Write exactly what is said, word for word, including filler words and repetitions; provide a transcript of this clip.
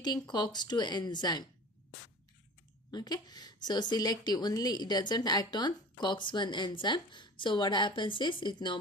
COX two enzyme. Okay, so selective only, it doesn't act on COX one enzyme. So what happens is it normally